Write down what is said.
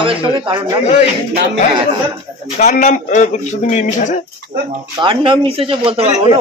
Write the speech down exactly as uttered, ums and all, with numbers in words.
সঙ্গে কারোর নাম নাম কার নাম শুধু মিশেছে? কার নাম মিশেছে বলতে পারবো না।